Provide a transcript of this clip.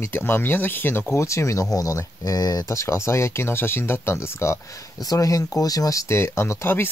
見て、まあ、宮崎県の高知海の方のね、確か朝焼けの写真だったんですが、それ変更しまして、旅